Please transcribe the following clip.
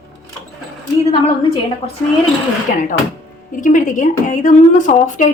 ഇനി ഇത് നമ്മളൊന്നും ചെയ്യേണ്ട, കുറച്ച് നേരം ഇങ്ങനെ ഇരിക്കണം കേട്ടോ. ഇരിക്കുമ്പോഴത്തേക്ക് ഇതൊന്ന് സോഫ്റ്റായിട്ട്.